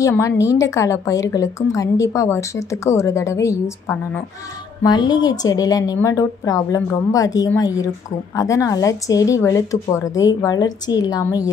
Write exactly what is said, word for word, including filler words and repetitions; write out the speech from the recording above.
முக்கியமாக நீண்ட கால பயிர்களுக்கும் கண்டிப்பாக வருஷத்துக்கு ஒரு தடவை யூஸ் பண்ணணும். மல்லிகை செடியில் நிமடோட் ப்ராப்ளம் ரொம்ப அதிகமாக இருக்கும். அதனால் செடி வெளுத்து போகிறது, வளர்ச்சி இல்லாமல்.